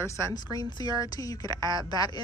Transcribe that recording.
Sunscreen CRT. You could add that.